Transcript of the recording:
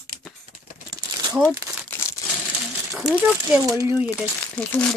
저 그저께 월요일에 배송을.